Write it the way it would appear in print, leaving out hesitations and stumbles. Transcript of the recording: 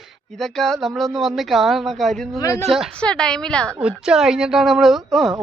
ഇതൊക്കെ നമ്മളൊന്ന് വന്ന് കാണണം. കാര്യം എന്ന് വെച്ചാൽ ഉച്ച ടൈമിലാണ്. ഉച്ച കഴിഞ്ഞിട്ടാണ് നമ്മൾ.